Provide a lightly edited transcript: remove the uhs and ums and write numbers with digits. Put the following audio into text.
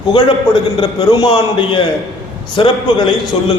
புகழப்படுகின்ற பெருமானுடைய சிறப்புகளை சொல்லுங்கள்.